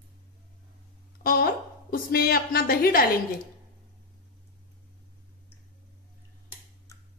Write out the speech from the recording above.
और उसमें अपना दही डालेंगे।